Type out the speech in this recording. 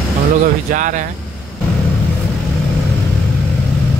हम लोग अभी जा रहे हैं।